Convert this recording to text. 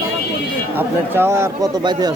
আপনার চাওয়া আর কত বাইতে?